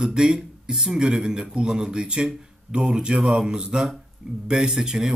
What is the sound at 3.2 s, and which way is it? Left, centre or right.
Speech, centre.